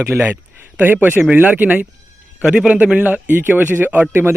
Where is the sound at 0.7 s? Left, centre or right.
Right.